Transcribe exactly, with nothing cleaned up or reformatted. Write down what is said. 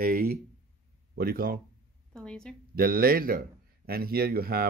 A, what do you call it? The laser. The laser. And here you have